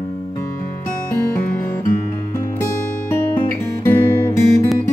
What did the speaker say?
(no speech)